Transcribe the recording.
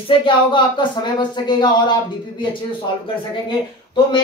इससे क्या होगा, आपका समय बच सकेगा और आप डीपीपी अच्छे से सॉल्व कर सकेंगे। तो मैं